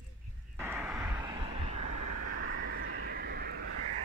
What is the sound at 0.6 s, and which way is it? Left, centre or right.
Vehicle, centre.